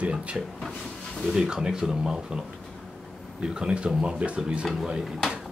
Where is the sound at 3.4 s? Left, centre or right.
Centre.